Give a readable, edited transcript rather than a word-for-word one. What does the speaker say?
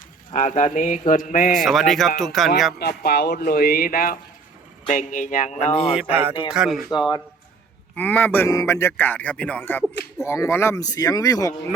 ตอนนี้คุณแม่ สวัสดีครับทุกท่านครับ กระเป๋าหลุยแล้ว แบ่งอีกอย่าง วันนี้พาทุกท่าน ใส่แนมเบิ่งก่อน มาเบิงบรรยากาศครับพี่น้องครับ ของหมอลำเสียงวิหก